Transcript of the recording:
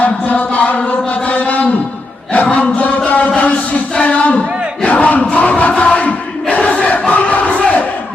জনতার নৌকা চাই না, এখন জনতার ধানের শীষ চাই না, এখন জনতা চাই এদেশে বাংলাদেশে।